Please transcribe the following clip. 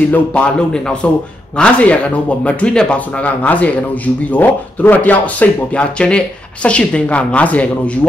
လုပ်ပါလုပ်နေနောက်ဆုံး90%ပေါ့။မဒရစ်နဲ့ဘာစီလိုနာက90%ယူပြီးတော့သူတို့ကတယောက်အစိတ်ပေါ့ဗျာ။ကျန်တဲ့18သင်းက90%ယူ။